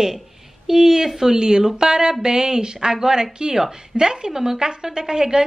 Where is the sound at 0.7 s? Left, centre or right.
Centre.